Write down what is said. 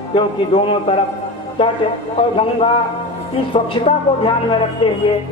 क्योंकि दोनों तरफ तट और गंगा की स्वच्छता को ध्यान में रखते हुए।